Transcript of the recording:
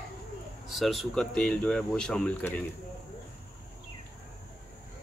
सरसों का तेल जो है वो शामिल करेंगे।